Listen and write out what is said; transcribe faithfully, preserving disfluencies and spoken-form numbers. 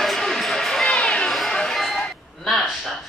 Maarstad.